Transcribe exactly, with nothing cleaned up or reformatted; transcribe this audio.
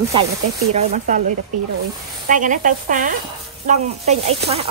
ចែកម្ទេសពីររយ បានសល់លុយតែពីររយ តែថ្ងៃនេះទៅផ្សារដងទិញអីខ្លះ។